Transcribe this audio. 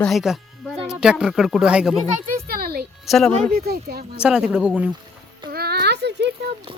आहे का ट्रॅक्टरकडे कुठं आहे का बघू. भिजायचंच त्याला लय. चला बरं, चला तिकडे बघून येऊ. असंच इथं.